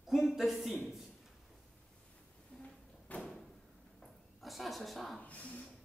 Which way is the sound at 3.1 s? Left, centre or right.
Left.